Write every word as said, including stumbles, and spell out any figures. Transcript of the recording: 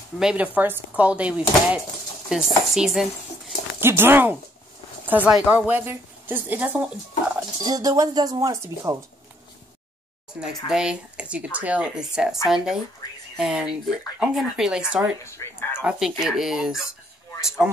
Maybe the first cold day we've had this season. Get down! 'Cause like our weather, just it doesn't, uh, the weather doesn't want us to be cold. Next day, as you can tell, it's at Sunday, and I'm getting a pretty late start. I think it is almost.